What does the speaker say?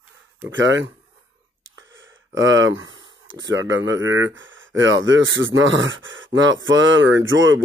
Okay? See, I got a note here. Yeah, this is not fun or enjoyable.